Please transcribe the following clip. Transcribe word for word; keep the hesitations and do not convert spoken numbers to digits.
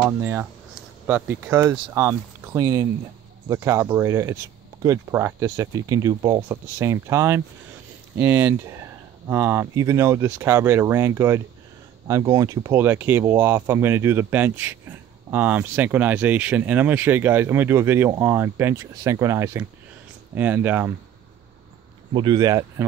On there, but because I'm cleaning the carburetor, it's good practice if you can do both at the same time. And um, even though this carburetor ran good, I'm going to pull that cable off. I'm gonna do the bench um, synchronization, and I'm gonna show you guys, I'm gonna do a video on bench synchronizing, and um, we'll do that in